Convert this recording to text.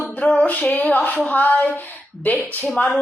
রোষে অসহায় দেখছে মানুষ।